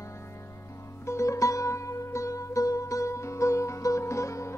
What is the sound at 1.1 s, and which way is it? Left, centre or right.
Music, left.